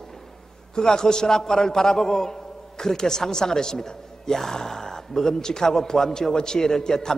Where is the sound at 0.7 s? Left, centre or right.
Left.